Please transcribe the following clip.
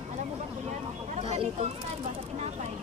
Kain ko.